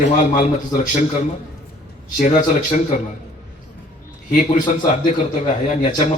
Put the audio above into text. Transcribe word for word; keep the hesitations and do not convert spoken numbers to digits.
माल मालमत्तेचं रक्षण करणं, शरीराचं रक्षण करणं हे पोलिसांचं आद्य कर्तव्य आहे आणि याच्यामध्ये.